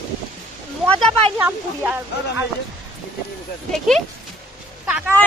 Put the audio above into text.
মজা পাইনি আম কুড়িয়ে। দেখি কাকা।